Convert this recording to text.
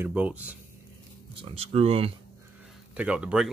Bolts. Let's unscrew them. Take out the brake.